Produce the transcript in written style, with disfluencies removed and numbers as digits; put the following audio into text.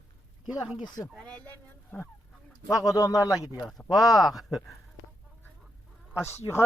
Bırakın gitsin. Ben ellemiyorum. Bak o da onlarla gidiyor artık. Bak. Yukarı.